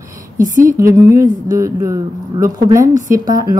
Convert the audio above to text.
Ici, le problème, c'est pas.